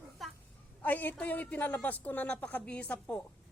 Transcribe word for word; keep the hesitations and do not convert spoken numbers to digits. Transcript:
Ay, ito yung ipinalabas ko na napakabihisa po.